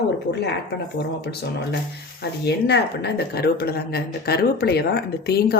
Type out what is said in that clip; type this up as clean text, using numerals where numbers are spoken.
ஒரு பொருளை ஆட் பண்ண போகிறோம் அப்படின்னு சொன்னோம்ல, அது என்ன அப்படின்னா இந்த கருவேப்பிலை தாங்க. இந்த கருவேப்பிலையை தான் இந்த தேங்காய்.